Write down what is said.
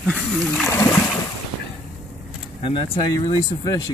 And that's how you release a fish.